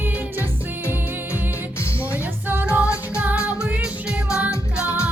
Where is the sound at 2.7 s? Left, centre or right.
Centre.